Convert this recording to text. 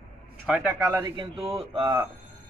ছয়টা কালারই কিন্তু।